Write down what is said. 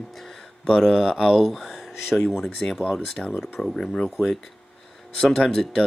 But I'll show you one example. I'll just download a program real quick. Sometimes it does.